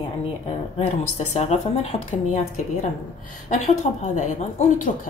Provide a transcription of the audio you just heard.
يعني غير مستساغة، فما نحط كميات كبيرة منه، نحطها بهذا أيضا ونتركها.